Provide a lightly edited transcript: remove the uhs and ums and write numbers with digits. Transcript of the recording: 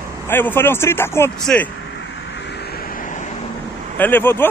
Aí eu vou fazer uns 30 conto pra você. Aí levou duas.